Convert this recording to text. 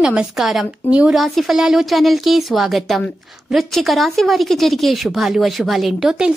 నమస్కారం. న్యూ రాశి ఫలాలు ఛానల్ కి స్వాగతం. వృశ్చిక రాశి వారికి జరిగే శుభాలు అశుభాలేంటో.